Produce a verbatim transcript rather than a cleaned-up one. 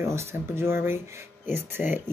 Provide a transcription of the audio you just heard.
Or simple jewelry is to